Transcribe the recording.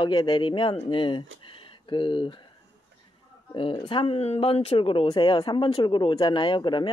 역에 내리면 3번 출구로 오세요. 3번 출구로 오잖아요. 그러면.